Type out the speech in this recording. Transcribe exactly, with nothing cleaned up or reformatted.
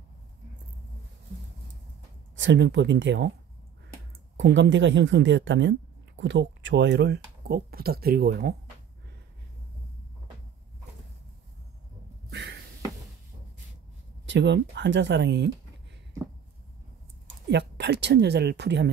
설명법인데요. 공감대가 형성되었다면 구독, 좋아요를 꼭 부탁드리고요. 지금 한자사랑이 약 팔천 여자를 풀이하면